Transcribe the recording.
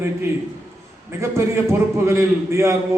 இன்றைக்கு மிகப்பெரிய பொறுப்புகளில் DRO,